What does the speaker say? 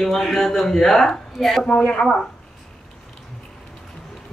Waktu jalan. Iya. Mau yang awal.